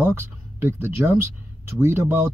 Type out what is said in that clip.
Pick the gems, tweet about.